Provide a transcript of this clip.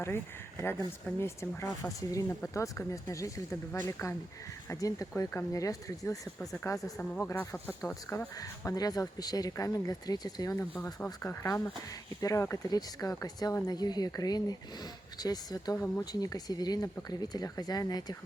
Поры рядом с поместьем графа Северина Потоцкого местные жители добывали камень. Один такой камнерез трудился по заказу самого графа Потоцкого. Он резал в пещере камень для строительства Иоанна Богословского храма и первого католического костела на юге Украины в честь святого мученика Северина, покровителя хозяина этих.